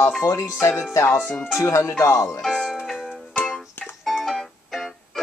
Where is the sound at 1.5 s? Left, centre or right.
Left.